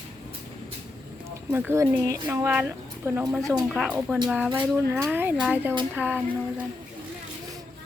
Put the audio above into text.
เมื่อคืนนี้น้องวานเพิ่นออกมาส่งเขาเพิ่นว่าวัยรุ่นหลายหลายแต่หนทางเนาะว่าซั่น.